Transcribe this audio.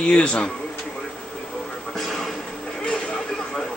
Use them.